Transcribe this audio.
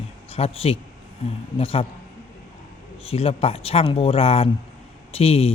คลาสสิก นะครับ ศิลปะช่างโบราณ ที่